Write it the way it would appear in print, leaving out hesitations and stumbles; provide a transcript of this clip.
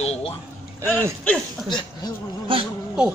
Oh.